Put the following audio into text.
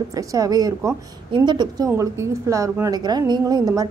ஃப்ரெஷ்ஷாகவே இருக்கும். இந்த டிப்ஸும் உங்களுக்கு யூஸ்ஃபுல்லாக இருக்கும்னு நினைக்கிறேன். நீங்களும் இந்த மாதிரி.